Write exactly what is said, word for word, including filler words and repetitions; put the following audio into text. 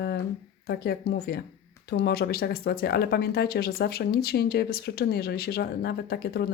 Tak jak mówię, tu może być taka sytuacja, ale pamiętajcie, że zawsze nic się nie dzieje bez przyczyny, jeżeli się nawet takie trudne